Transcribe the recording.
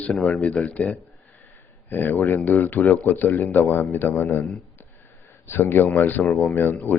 예수님을 믿을 때 우리는 늘 두렵고 떨린다고 합니다마는 성경 말씀을 보면.